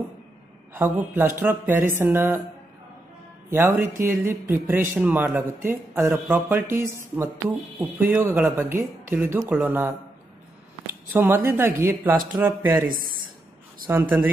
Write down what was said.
ಹಾಗೂ plaster of ಪ್ಯಾರಿಸನ್ನು ಯಾವ ರೀತಿಯಲ್ಲಿ ಪ್ರಿಪರೇಷನ್ ಮಾಡಲಾಗುತ್ತೆ, ಅದರ ಪ್ರಾಪರ್ಟೀಸ್ ಮತ್ತು ಉಪಯೋಗಗಳ ಬಗ್ಗೆ ತಿಳಿದುಕೊಳ್ಳೋಣ. ಸೊ ಮೊದಲನೇದಾಗಿ plaster of Paris ಅಂತಂದರೆ.